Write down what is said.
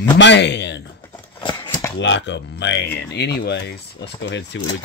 Man! Like a man. Anyways, let's go ahead and see what we